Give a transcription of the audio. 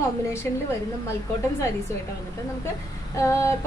കോമ്പിനേഷനിൽ വരുന്ന മൽക്കോട്ടൺ സാരീസുമായിട്ട് വന്നിട്ട് നമുക്ക്.